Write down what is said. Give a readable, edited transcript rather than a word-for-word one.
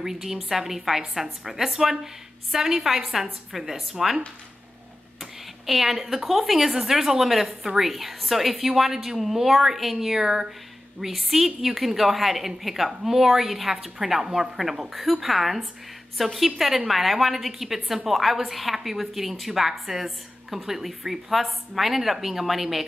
Redeem 75 cents for this one, 75 cents for this one. And the cool thing is there's a limit of 3. So if you want to do more in your receipt, you can go ahead and pick up more. You'd have to print out more printable coupons. So keep that in mind. I wanted to keep it simple. I was happy with getting 2 boxes completely free. Plus, mine ended up being a money maker.